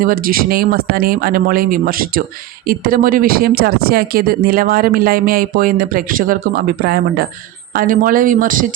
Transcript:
എന്നിവർ ജിഷിനെയും മസ്താനിയെയും അനുമോളെയും വിമർശിച്ചു. ഇത്തരമൊരു വിഷയം ചർച്ചയാക്കിയത് നിലവാരമില്ലായ്മയായിപ്പോയെന്ന് പ്രേക്ഷകർക്കും അഭിപ്രായമുണ്ട്. അനുമോളെ വിമർശിച്ച്.